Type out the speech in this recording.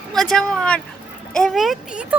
Bulmaca var. Evet, iyi.